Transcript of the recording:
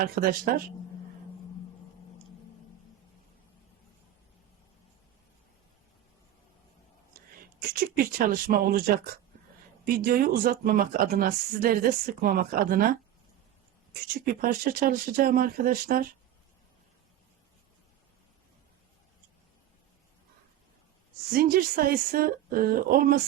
Arkadaşlar. Küçük bir çalışma olacak. Videoyu uzatmamak adına, sizleri de sıkmamak adına küçük bir parça çalışacağım arkadaşlar. Zincir sayısı olması